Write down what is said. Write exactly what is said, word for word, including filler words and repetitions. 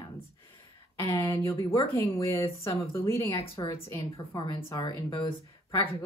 And you'll be working with some of the leading experts in performance art in both practical